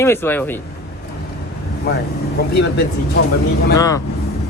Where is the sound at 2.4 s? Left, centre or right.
Left.